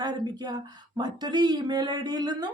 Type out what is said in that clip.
ആരംഭിക്കുക. മറ്റൊരു ഇമെയിൽ ഐഡിയിൽ നിന്നും.